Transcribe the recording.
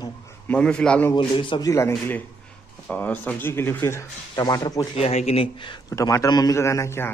Mummy फिलहाल में बोल रही है सब्जी लाने के लिए, और सब्जी के लिए फिर टमाटर पूछ लिया है कि नहीं, तो टमाटर मम्मी का कहना है कि हाँ।